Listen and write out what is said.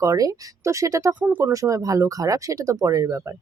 করে, তো সেটা তখন কোনো সময় ভালো খারাপ সেটা তো পরের ব্যাপার।